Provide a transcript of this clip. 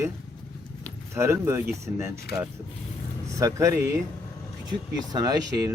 Tarım bölgesinden çıkartıp Sakarya'yı küçük bir sanayi şehrine